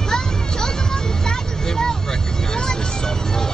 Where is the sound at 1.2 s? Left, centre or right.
Centre.